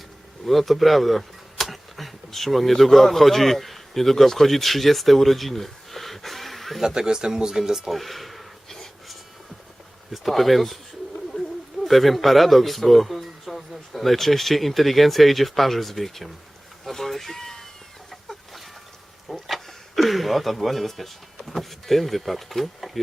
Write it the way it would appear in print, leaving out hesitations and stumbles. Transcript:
No to prawda. Szymon niedługo obchodzi 30. urodziny. Dlatego jestem mózgiem zespołu. Jest to pewien paradoks, bo najczęściej inteligencja idzie w parze z wiekiem. No, to było niebezpieczne. W tym wypadku.